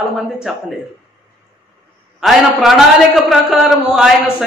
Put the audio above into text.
మంది చెప్పలేరు. ఆయన ప్రణాళిక ప్రకారము ఆయన.